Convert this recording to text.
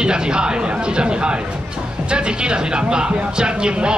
这只是海的，这只是海的，这一斤也是600，这金我。